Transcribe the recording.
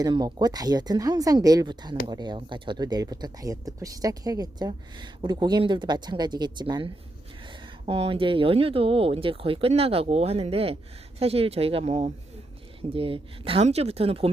먹고 다이어트는 항상 내일부터 하는 거래요. 그러니까 저도 내일부터 다이어트 또 시작해야겠죠. 우리 고객님들도 마찬가지겠지만 이제 연휴도 이제 거의 끝나가고 하는데 사실 저희가 뭐 이제 다음 주부터는 봄.